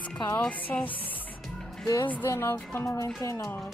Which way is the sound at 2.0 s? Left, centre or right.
Left.